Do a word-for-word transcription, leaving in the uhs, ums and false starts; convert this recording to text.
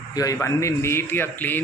ఇక ఇవన్నీ నీట్గా క్లీన్.